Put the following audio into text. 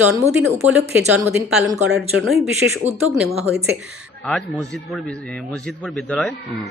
জন্মদিন উপলক্ষে জন্মদিন পালন করার জন্যই বিশেষ উদ্যোগ নেওয়া হয়েছে। আজ মসজিদপুর বিদ্যালয়।